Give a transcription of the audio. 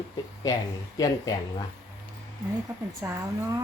แปลงเปลี่ยนแปลงวะ อันนี้เขาเป็นสาวเนาะ